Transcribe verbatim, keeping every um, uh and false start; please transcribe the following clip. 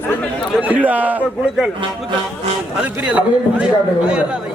இல்லடா. குழுக்கள். அதையும் பிரிச்சு காட்டுங்க.